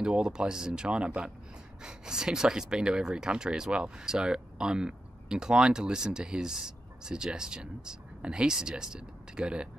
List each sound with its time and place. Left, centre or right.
0.0 s speech: centre